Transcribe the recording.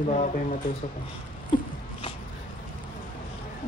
Baka ako yung matusok.